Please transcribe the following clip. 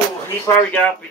He probably got.